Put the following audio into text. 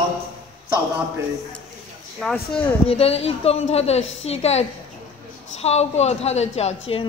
走较白。老师，你的一弓，他的膝盖超过他的脚尖。